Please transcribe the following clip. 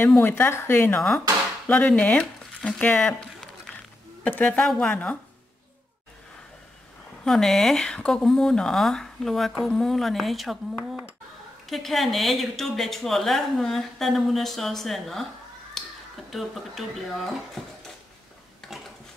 မွေသားခေနော်လော်နေကဲပသွဲသားဝါနော် လောနေကိုကမူနော်လောဝကိုမူလောနေချောကမူ ခဲခဲနေရကတုဘလက်ချောလာတနမူနဆောဆနော်ကတုပကတုဘလေ။